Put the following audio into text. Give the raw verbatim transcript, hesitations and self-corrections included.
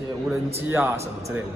无人机啊什么之类的。